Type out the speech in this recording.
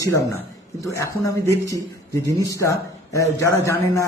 ছিলাম না, কিন্তু এখন আমি দেখছি যে জিনিসটা যারা জানে না।